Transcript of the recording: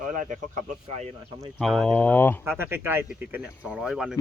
100 ไร่แต่เขาขับรถไกลหน่อยทำให้ อ๋อ ถ้าใกล้ๆติดๆกันเนี่ย200วันหนึ่ง